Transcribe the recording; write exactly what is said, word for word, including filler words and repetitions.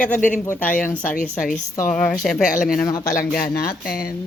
Katabi rin po tayo ng sari-sari store. Siyempre, alam niyo na mga palangga natin.